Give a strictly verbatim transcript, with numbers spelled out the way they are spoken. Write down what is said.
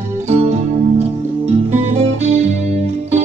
(no speech)